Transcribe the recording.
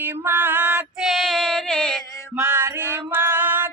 માથે રે, મારી.